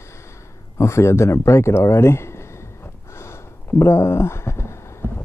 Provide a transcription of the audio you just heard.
Hopefully I didn't break it already. But.